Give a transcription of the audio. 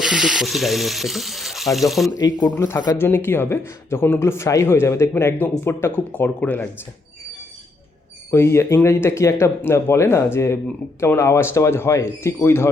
কিন্তু খসে যায়নি এর থেকে। আর যখন এই কোটগুলো থাকার জন্য কী হবে, যখন ওগুলো ফ্রাই হয়ে যাবে দেখবেন একদম উপরটা খুব কড়কড়ে লাগছে। ওই ইংরেজিতে কী একটা বলে না যে কেমন আওয়াজ টাওয়াজ হয়, ঠিক ওই ধরনের।